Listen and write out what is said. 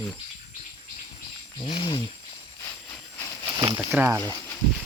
นี่ เต็มตะกร้าเลย